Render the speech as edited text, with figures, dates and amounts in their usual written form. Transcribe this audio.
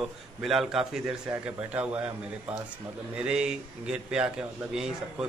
बिलाल काफ़ी देर से आके बैठा हुआ है मेरे पास, मतलब मेरे ही गेट पे आके, मतलब यहीं सबको।